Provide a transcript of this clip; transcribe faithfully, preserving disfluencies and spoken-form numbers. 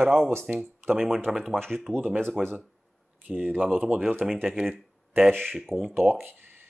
Geral, você tem também monitoramento automático de tudo, a mesma coisa que lá no outro modelo, também tem aquele teste com um toque.